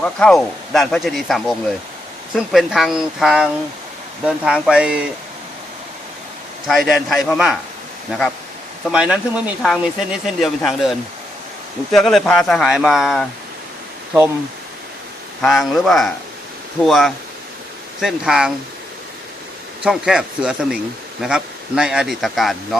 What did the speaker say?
ก็เข้าด่านพระเจดีย์สามองค์เลย ซึ่งเป็นทางเดินทางไป ชายแดนไทยพม่านะครับ สมัยนั้นซึ่งไม่มีทางมีเส้นนี้เส้นเดียวเป็นทางเดิน ลุงเตี้ยก็เลยพาสหายมา ชม ทางหรือว่าทัวร์ เส้นทาง ช่องแคบเสือสมิงนะครับ ในอดีตการเนาะ